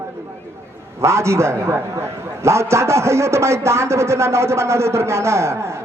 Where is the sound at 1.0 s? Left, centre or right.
Right.